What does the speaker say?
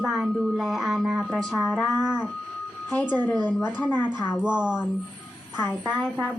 บาลดูแลอาณาประชาราษฎร์ให้เจริญวัฒนาถาวร ภายใต้พระ